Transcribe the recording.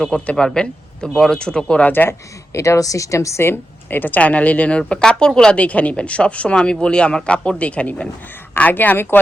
করতে পারবেন, তো বড় ছোট করা যায়। এটারও সিস্টেম সেম। এটা চায়না লিলেনের উপর। কাপড়গুলা দেখে নেবেন, সবসময় আমি বলি আমার কাপড় দেখে নেবেন আগে। আমি।